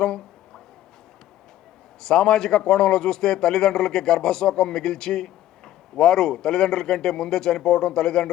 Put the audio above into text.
సామాజిక కోణంలో చూస్తే తల్లిదండ్రులకి గర్భశోకం మిగిల్చి వారు తల్లిదండ్రుల కంటే ముందే చనిపోవడం, తల్లిదండ్రులు.